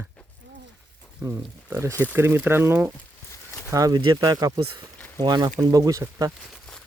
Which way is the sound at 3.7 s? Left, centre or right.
Right.